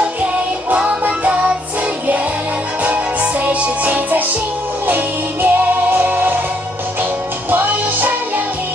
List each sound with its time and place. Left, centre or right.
0.7 s music: right
2.8 s music: right
7.5 s music: right